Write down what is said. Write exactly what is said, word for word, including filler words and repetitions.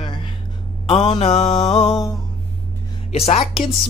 Oh no. Yes, I can smell.